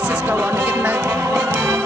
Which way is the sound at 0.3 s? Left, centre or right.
Right.